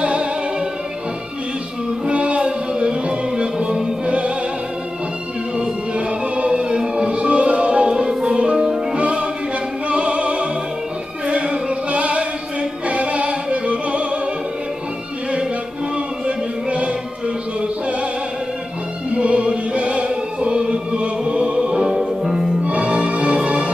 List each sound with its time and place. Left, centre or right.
0.0 s music: right
2.0 s music: right
5.6 s music: right
8.9 s music: right
9.8 s opera: right
11.2 s chant: right
12.8 s music: right
16.3 s music: right
19.1 s music: right
21.9 s music: centre
22.7 s music: right